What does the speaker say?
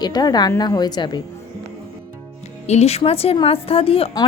এটা রান্না হয়ে যাবে। ইলিশ মাছের মাথা দিয়ে।